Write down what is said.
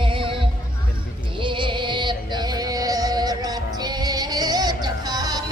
เป็นพิธีบวงสรวงปู่ชัยยะนะครับ